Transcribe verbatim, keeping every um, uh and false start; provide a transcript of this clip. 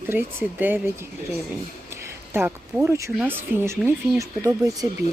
тридцять дев'ять гривень. Так, поруч у нас Фініш. Мені Фініш подобається більше.